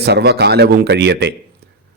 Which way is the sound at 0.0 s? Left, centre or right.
Right.